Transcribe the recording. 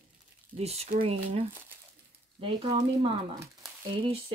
The screen. They Call Me Mama, 86.